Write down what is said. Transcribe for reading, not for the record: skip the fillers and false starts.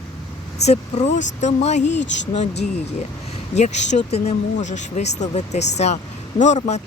Це просто магічно діє. Якщо ти не можеш висловитися.